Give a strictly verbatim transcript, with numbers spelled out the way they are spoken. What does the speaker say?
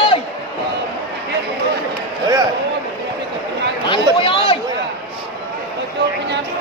Ơi.